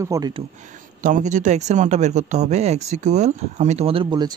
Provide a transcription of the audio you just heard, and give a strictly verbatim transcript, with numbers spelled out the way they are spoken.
Forty two. তো আমাকে যেহেতু এক্সের মানটা বের করতে হবে, এক্স ইকুয়াল আমি তোমাদের বলেছি।